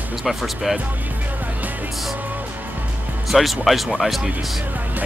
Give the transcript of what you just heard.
This is my first bed. So I just need this.